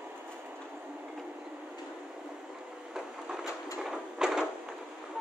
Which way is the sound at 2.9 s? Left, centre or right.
Centre.